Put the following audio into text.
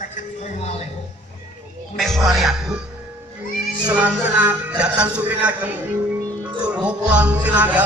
Meswari aku semanten datan saking ageng coba pinangga.